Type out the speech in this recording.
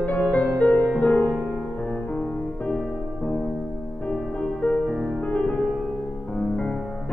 (no speech)